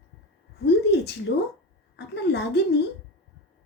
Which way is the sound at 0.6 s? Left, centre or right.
Left.